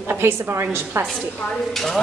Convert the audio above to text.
A piece of orange plastic.